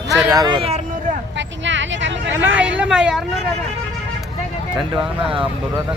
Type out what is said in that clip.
சரி, 200. பாத்தீங்களா? ஆளே கம்மி. அம்மா, இல்லைம்மா, 200 தான். ரெண்டு வாங்கினா 50 ரூபா தான்.